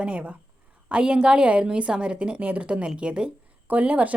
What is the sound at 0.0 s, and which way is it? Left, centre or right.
A woman's voice, right.